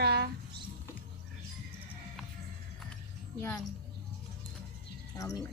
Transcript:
Yan. Daming.